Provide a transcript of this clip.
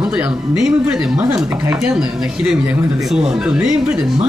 本当にネームプレートにマダムって書いてあるのよね。ひどいみたいなもんだけど。そうなんだよね。ネームプレートにマ